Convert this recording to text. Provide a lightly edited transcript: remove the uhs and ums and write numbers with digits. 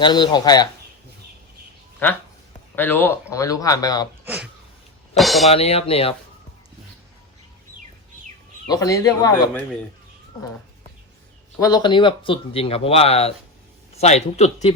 งานมือของใครอ่ะ ฮะ ไม่รู้ผมไม่รู้ผ่านไปครับ ก็ประมาณนี้ครับนี่ครับ รถคันนี้เรียกว่าแบบ ไม่มี ว่ารถคันนี้แบบสุดจริงๆครับ เพราะว่าใส่ทุกจุดที่